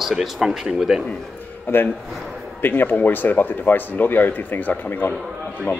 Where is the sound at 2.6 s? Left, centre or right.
Left.